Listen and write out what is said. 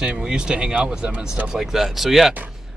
Name. We used to hang out with them and stuff like that. So yeah.